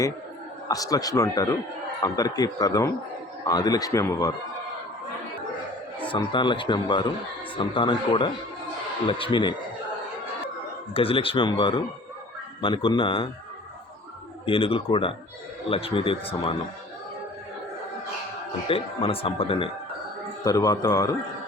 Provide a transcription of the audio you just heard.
అష్టలక్ష్ములు అంటారు. అందరికీ ప్రథమం ఆదిలక్ష్మి అమ్మవారు, సంతాన లక్ష్మి అమ్మవారు, సంతానం కూడా లక్ష్మీనే. గజలక్ష్మి అమ్మవారు, మనకున్న ఏనుగులు కూడా లక్ష్మీదేవితో సమానం, అంటే మన సంపదనే. తరువాత వారు.